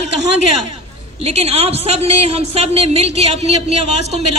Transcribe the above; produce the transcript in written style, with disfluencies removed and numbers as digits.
कहाँ गया, लेकिन आप सब ने, हम सब ने मिल के अपनी अपनी आवाज को मिला।